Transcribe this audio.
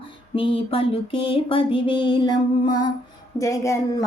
నీ పలుకే పదివేలమ్మ. జగన్మా.